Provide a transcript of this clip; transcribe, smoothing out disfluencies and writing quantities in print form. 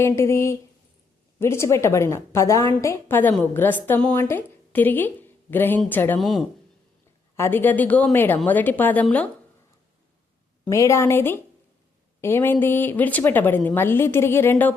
ఏంటిది? విడిచిపెట్టబడిన. పద అంటే పదము, గ్రస్తము అంటే తిరిగి గ్రహించడము. అదిగదిగో మేడ, మొదటి పాదంలో మేడ అనేది ఏమైంది? విడిచిపెట్టబడింది. మళ్ళీ తిరిగి రెండవ